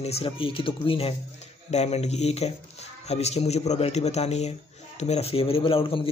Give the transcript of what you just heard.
नहीं, सिर्फ एक ही तो क्वीन है, डायमंड की एक है। अब इसकी मुझे प्रोबेबिलिटी बतानी है, तो मेरा फेवरेबल आउटकम।